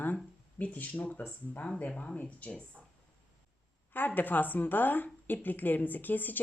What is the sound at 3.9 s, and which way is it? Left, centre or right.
Speech, left.